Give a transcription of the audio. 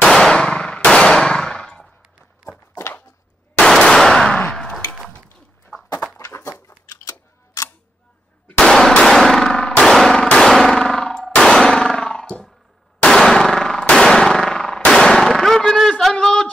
If you finish, unload.